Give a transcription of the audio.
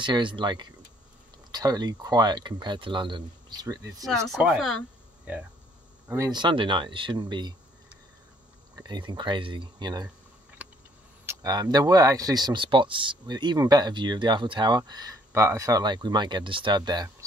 Here is like totally quiet compared to London. It's quiet. So far. Yeah. I mean, Sunday night, it shouldn't be anything crazy, you know. There were actually some spots with even better view of the Eiffel Tower, but I felt like we might get disturbed there.